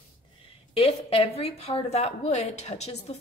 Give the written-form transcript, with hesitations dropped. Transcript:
If every part of that wood touches the